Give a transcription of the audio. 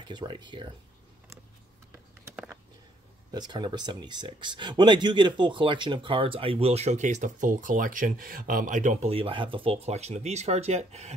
Is right here. That's card number 76. When I do get a full collection of cards, I will showcase the full collection. I don't believe I have the full collection of these cards yet.